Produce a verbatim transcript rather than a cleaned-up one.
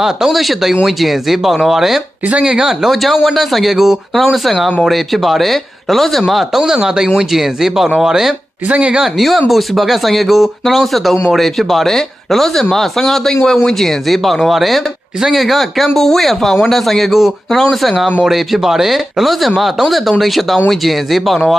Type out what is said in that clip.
သုံးဆယ့်ရှစ်သိန်းဝန်းကျင်ဈေးပေါက်တော့ပါတယ်။ဒီဆိုင်ကယ်ကလော်ချောင်းဝန်တန်းဆိုင်ကယ်ကိုနှစ်ထောင့်နှစ်ဆယ့်ငါး model ဖြစ်ပါတယ်။လောလောဆယ်မှာသုံးဆယ့်ငါးသိန်းဝန်းကျင်ဈေးပေါက်တော့ပါတယ်။ဒီဆိုင်ကယ်က New Ambo Super Cat ဆိုင်ကယ်ကိုနှစ်ထောင့်ဆယ့်သုံး model ဖြစ်ပါတယ်။လောလောဆယ်မှာဆယ့်ငါးသိန်းခွဲဝန်းကျင်ဈေးပေါက်တော့ပါတယ်။ဒီဆိုင်ကယ်က Cambo Way Alpha ဝန်တန်းဆိုင်ကယ်ကိုနှစ်ထောင့်နှစ်ဆယ့်ငါး model ဖြစ်ပါတယ်။လောလောဆယ်မှာသုံးဆယ့်သုံးသိန်းရှစ်သောင်းဝန်းကျင်ဈေးပေါက်တော့